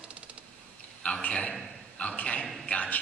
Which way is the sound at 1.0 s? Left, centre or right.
Left.